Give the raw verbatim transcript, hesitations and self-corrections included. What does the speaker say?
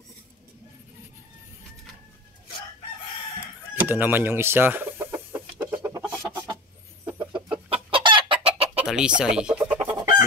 Dito naman yung isa. Talisay.